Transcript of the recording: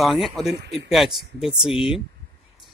1,5 DCI.